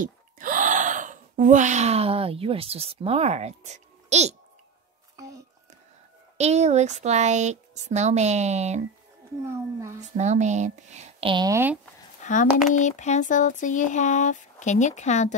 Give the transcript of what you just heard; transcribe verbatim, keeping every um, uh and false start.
Wow, you are so smart. Eight. Eight. It looks like snowman. Snowman. Snowman. And how many pencils do you have? Can you count?